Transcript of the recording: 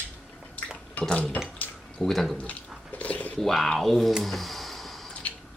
고당도, 고기 당근도. 와우.